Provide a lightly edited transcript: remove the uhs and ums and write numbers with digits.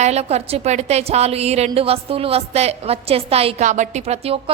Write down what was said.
ఖర్చు పెడితే చాలు, ఈ రెండు వస్తువులు వచ్చేస్తాయి. కాబట్టి ప్రతి ఒక్క.